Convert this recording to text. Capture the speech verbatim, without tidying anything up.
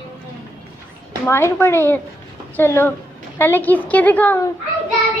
बाहर पड़े हैं। चलो पहले किसके दिखाऊं?